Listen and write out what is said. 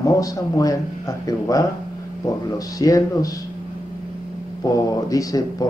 Samuel a Jehová por los cielos, dice, por